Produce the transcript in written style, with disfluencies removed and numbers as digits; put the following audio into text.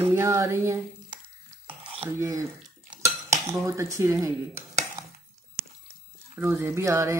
गर्मियाँ आ रही हैं तो ये बहुत अच्छी रहेंगी। रोज़े भी आ रहे हैं।